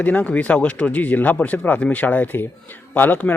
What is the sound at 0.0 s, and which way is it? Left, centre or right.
Speech, left.